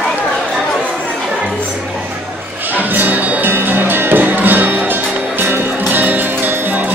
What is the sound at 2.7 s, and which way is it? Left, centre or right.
Music, right.